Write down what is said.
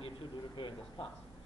You two do appear in this class.